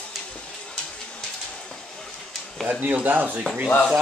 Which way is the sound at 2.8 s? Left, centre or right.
Right.